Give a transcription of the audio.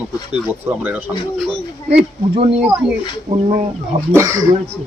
প্রত্যেক বছর আমরা এটা সামিল হতে পারি। এই পুজো নিয়ে কি অন্য ভাবনা কি রয়েছে?